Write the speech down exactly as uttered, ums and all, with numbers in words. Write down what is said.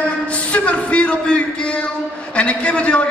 Super fier op u, kerel. En ik heb het u al.